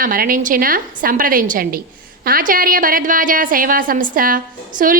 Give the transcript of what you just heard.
మరణించినా సంప్రదించండి. ఆచార్య భరద్వాజ సేవా సంస్థ,